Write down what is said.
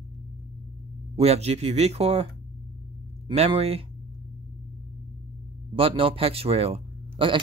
We have GPU vCore, memory, but no PEX rail.